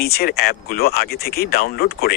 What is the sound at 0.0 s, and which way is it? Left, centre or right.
Speech, left.